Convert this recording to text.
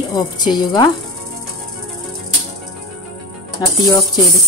Of ചെയ്യുക. തീ of ചെയ്ത്.